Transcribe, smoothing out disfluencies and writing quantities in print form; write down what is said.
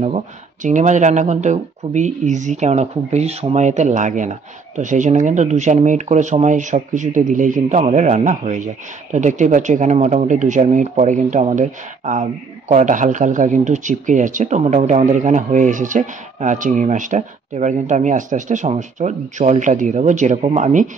নেবো। চিংড়ি মাছ রান্না কিন্তু খুবই ইজি, কেননা খুব বেশি সময় এতে লাগে না। তো সেই জন্য কিন্তু 2-4 মিনিট করে সময় সব কিছুতে দিলেই কিন্তু আমাদের রান্না হয়ে যায়। তো দেখতেই পাচ্ছ এখানে মোটামুটি 2-4 মিনিট পরে কিন্তু আমাদের কড়াটা হালকা হালকা কিন্তু চিপকে যাচ্ছে। তো মোটামুটি আমাদের এখানে হয়ে এসেছে চিংড়ি মাছটা। তো এবার কিন্তু আমি আস্তে আস্তে সমস্ত জলটা দিয়ে দেবো, যেরকম আমি।